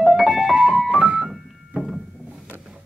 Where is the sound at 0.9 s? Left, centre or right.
Right.